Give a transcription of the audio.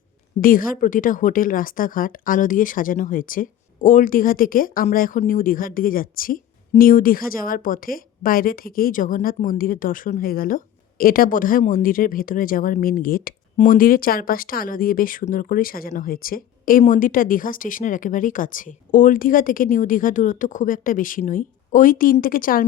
দীঘার প্রতিটা হোটেল, রাস্তাঘাট আলো দিয়ে সাজানো হয়েছে। ওল্ড দীঘা থেকে আমরা এখন নিউ দীঘার দিকে যাচ্ছি। নিউ দীঘা যাওয়ার পথে বাইরে থেকেই জগন্নাথ মন্দিরের দর্শন হয়ে গেল। এটা বোধহয় মন্দিরের ভেতরে যাওয়ার মেন গেট। মন্দিরের চারপাশটা আলো দিয়ে বেশ সুন্দর করে সাজানো হয়েছে। এই মন্দিরটা দীঘা স্টেশনের একেবারেই কাছে। ওল্ড দীঘা থেকে নিউ দীঘার দূরত্ব খুব একটা বেশি নয়, ওই 3 থেকে 4।